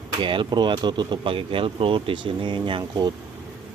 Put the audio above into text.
GL Pro atau tutup pakai GL Pro, di sini nyangkut.